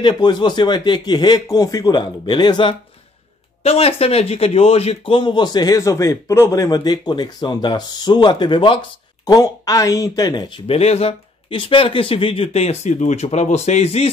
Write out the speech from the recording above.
Depois você vai ter que reconfigurá-lo, beleza? Então essa é a minha dica de hoje, como você resolver problema de conexão da sua TV Box com a internet, beleza? Espero que esse vídeo tenha sido útil para vocês e